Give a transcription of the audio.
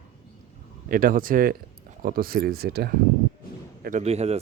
এটা হচ্ছে কত সিরিজ? এটা 2000।